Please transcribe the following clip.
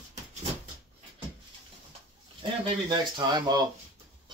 And maybe next time I'll